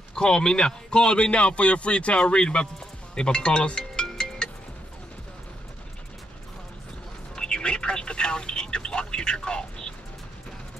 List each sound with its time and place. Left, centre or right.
0.1 s a man's voice: left
2.3 s speech: left
3.2 s music: left
7.3 s telephone: left